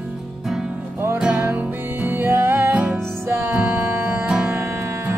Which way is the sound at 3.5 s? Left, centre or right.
Centre.